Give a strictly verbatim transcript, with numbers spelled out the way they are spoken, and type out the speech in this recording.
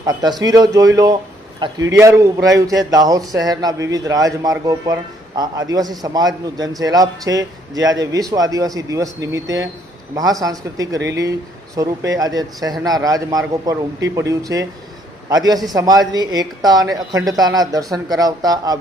આ તસવીરો જોઈ લો, આ કીડિયારું ઉભરાયું છે દાહોદ શહેરના વિવિધ રાજમાર્ગો પર. આ આદિવાસી સમાજનું જનસેલાબ છે, જે આજે વિશ્વ આદિવાસી દિવસ નિમિત્તે મહાસાંસ્કૃતિક રેલી સ્વરૂપે આજે શહેરના રાજમાર્ગો પર ઉમટી પડ્યું છે. આદિવાસી સમાજની એકતા અને અખંડતાના દર્શન કરાવતા આ.